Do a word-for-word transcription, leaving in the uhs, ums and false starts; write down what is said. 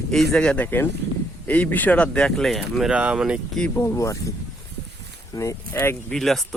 এই জায়গায় দেখেন, এই বিষয়টা দেখলে আমরা মানে কি বলবো আর কি, মানে এক বিলাস।